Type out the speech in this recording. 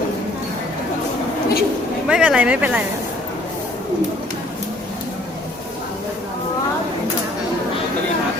ไม่เป็นไรไม่เป็นไร